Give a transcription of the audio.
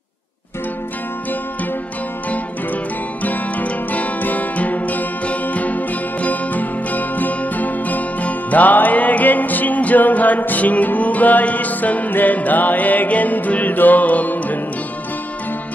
나에겐 진정한 친구가 있었네. 나에겐 둘도 없는.